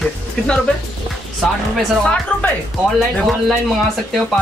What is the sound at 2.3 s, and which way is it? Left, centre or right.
Speech, centre.